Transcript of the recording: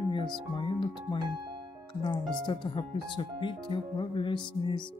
Yazmayı unutmayın. Kanalımızda daha birçok video bulabilirsiniz.